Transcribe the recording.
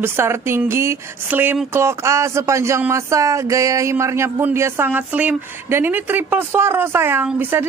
Besar tinggi, slim, clock A sepanjang masa, gaya himarnya pun dia sangat slim. Dan ini triple swaro sayang, bisa.